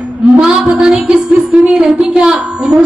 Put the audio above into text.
माँ पता नहीं किस किस की नहीं रहती, क्या।